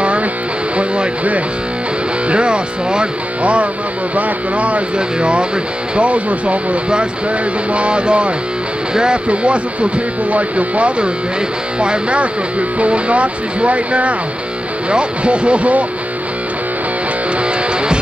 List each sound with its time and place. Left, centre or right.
0.7 s speech: right
9.3 s speech: right